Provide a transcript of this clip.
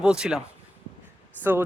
বলছিলাম। সো।